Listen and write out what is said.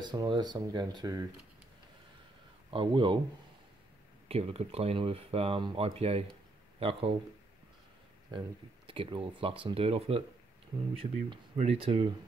On all this, I will give it a good clean with IPA alcohol and get all the flux and dirt off it. And we should be ready to